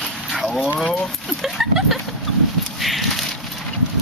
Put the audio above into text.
Hello?